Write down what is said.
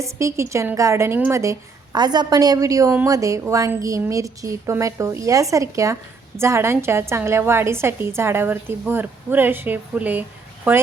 SP kitchen गार्डनिंगमध्ये आज आपण या व्हिडिओमध्ये वांगी, मिरची, टोमॅटो यासारख्या झाडांच्या चांगल्या वाढीसाठी, झाडावरती भरपूर असे फुले, फळे.